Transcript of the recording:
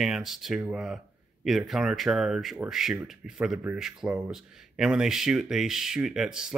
Chance to either countercharge or shoot before the British close. And when they shoot, they shoot at